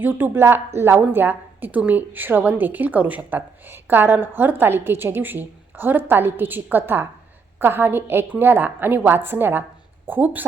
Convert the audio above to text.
यूट्यूबला लावून द्या, ती तुम्ही श्रवण देखील करू शकतात. कारण हरतालिकेच्या दिवशी हरतालिकेची कथा कहाणी ऐकण्याला आणि वाचण्याला खूप.